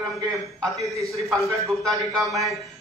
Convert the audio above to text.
के अतिथि श्री पंकज गुप्ता जी का मैं।